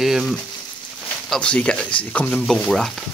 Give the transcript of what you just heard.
Obviously, you get this, it comes in bubble wrap.